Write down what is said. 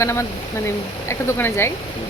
আমার মানে একটা দোকানে যাই।